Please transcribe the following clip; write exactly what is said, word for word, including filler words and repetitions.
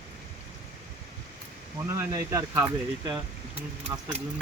মনে হয় না এটা আর খাবে, এটা মাছের জন্য।